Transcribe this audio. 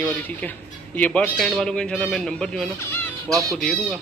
वाली, ठीक है। ये बस स्टैंड वालों का इंशाल्लाह मैं नंबर जो है ना वो आपको दे दूँगा।